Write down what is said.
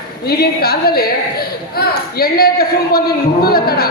ಈಗಿನ ಕಾಲದಲ್ಲಿ ಎಣ್ಣೆ ಸುಮ್ ಬಂದು ಮುಟ್ಟಲ್ಲ ತಡ.